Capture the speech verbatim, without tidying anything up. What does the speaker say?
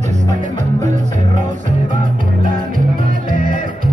Se está quemando el cerro, se bajó el animalero.